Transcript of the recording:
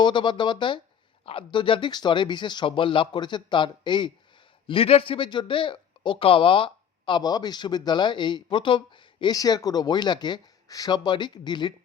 মমতা বন্দ্যোপাধ্যায় আন্তর্জাতিক স্তরে বিশেষ সম্মান লাভ করেছেন। তার এই লিডারশিপের জন্য ওকায়ামা বিশ্ববিদ্যালয় এই প্রথম এশিয়ার কোনো মহিলাকে সাম্মানিক ডিলিট।